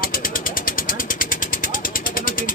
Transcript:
কোনো।